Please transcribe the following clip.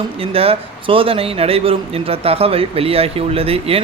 இந்த சோதனை நடைபெறும் என்ற தகவல் வெளியாகியுள்ளது.